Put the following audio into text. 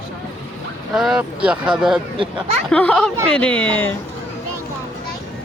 Hop yakaladı. Aferin.